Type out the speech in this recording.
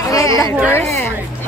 I like the horse.